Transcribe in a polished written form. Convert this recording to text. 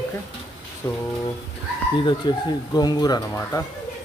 Okay, so ఇది వచ్చేసి గోంగూర అన్నమాట.